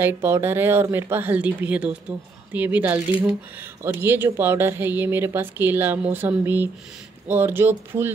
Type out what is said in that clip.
Powder है और मेरे पास हल्दी भी है दोस्तों, तो ये भी डाल दी हूँ। और ये जो पाउडर है ये मेरे पास केला, मौसम्बी और जो फूल।